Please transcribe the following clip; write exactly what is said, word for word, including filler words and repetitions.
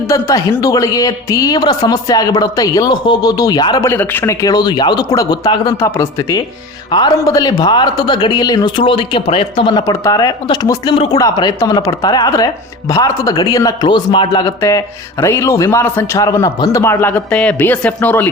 ಇದ್ದಂಥ ಹಿಂದೂಗಳಿಗೆ ತೀವ್ರ ಸಮಸ್ಯೆ ಆಗಿಬಿಡುತ್ತೆ. ಎಲ್ಲಿ ಹೋಗೋದು, ಯಾರ ಬಳಿ ರಕ್ಷಣೆ ಕೇಳೋದು, ಯಾವುದು ಕೂಡ ಗೊತ್ತಾಗದಂತಹ ಪರಿಸ್ಥಿತಿ. ಆರಂಭದಲ್ಲಿ ಭಾರತದ ಗಡಿಯಲ್ಲಿ ನುಸುಳೋದಕ್ಕೆ ಪ್ರಯತ್ನವನ್ನ ಪಡ್ತಾರೆ. ಒಂದಷ್ಟು ಮುಸ್ಲಿಮರು ಕೂಡ ಆ ಪ್ರಯತ್ನವನ್ನ ಪಡ್ತಾರೆ. ಆದರೆ ಭಾರತದ ಗಡಿಯನ್ನ ಕ್ಲೋಸ್ ಮಾಡಲಾಗುತ್ತೆ, ರೈಲು ವಿಮಾನ ಸಂಚಾರವನ್ನ ಬಂದ್ ಮಾಡಲಾಗುತ್ತೆ. ಬಿ ಎಸ್ ಎಫ್ನವರು ಅಲ್ಲಿ.